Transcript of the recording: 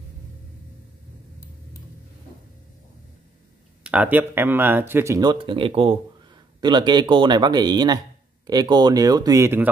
Tiếp em chưa chỉnh nốt cái eco, tức là cái eco này bác để ý này, cái eco nếu tùy từng dòng.